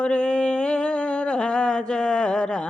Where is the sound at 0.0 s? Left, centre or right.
Centre.